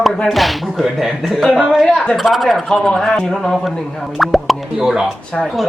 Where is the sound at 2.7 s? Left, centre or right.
Centre.